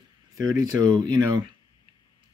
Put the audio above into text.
30. So, you know,